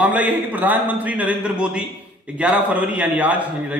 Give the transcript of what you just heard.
मामला यह है कि प्रधानमंत्री नरेंद्र मोदी 11 फरवरी यानी आज, यानी।